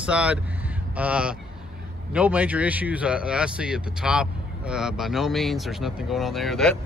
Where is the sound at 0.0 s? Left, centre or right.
Centre.